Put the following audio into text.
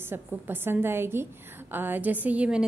सबको पसंद आएगी। जैसे ये मैंने।